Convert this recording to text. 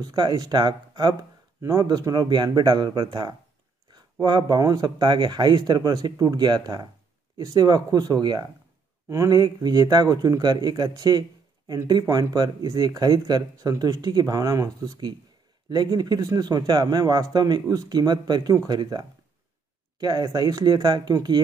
उसका स्टॉक अब $9.92 पर था। वह 52 सप्ताह के हाई स्तर पर से टूट गया था। इससे वह खुश हो गया। उन्होंने एक विजेता को चुनकर एक अच्छे एंट्री पॉइंट पर इसे खरीदकर संतुष्टि की भावना महसूस की। लेकिन फिर उसने सोचा, मैं वास्तव में उस कीमत पर क्यों खरीदा? क्या ऐसा इसलिए था क्योंकि